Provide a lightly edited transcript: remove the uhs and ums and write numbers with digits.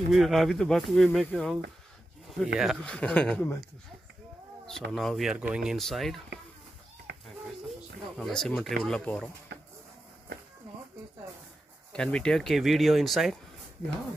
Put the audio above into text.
We arrived, but we make around 50, 55 kilometers. So now we are going inside. அந்த cemetery உள்ளே போகிறோம். Can we take a video inside? Yeah.